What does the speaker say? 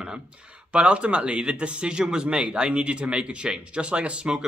But ultimately, the decision was made. I needed to make a change. Just like a smoker